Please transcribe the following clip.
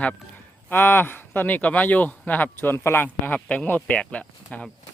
ครับ ตอนนี้ก็มาอยู่นะครับสวนฝรั่งนะครับ แตงโมแตกแล้วนะครับ